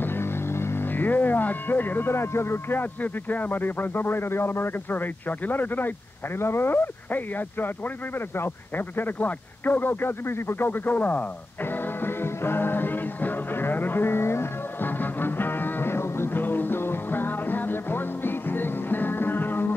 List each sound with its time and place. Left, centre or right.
0.0 s speech: left
8.4 s radio: left